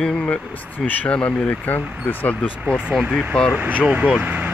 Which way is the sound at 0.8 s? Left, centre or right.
Centre.